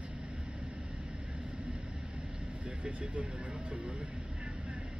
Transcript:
Tienes que decir donde menos te duele.